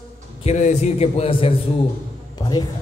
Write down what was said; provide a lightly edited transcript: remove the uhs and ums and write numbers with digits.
Quiere decir que puede ser su pareja.